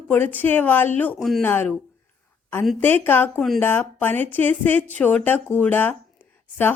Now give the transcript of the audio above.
పొడిచేవాళ్ళు ఉన్నారు. అంతేకాకుండా పనిచేసే చోట కూడా.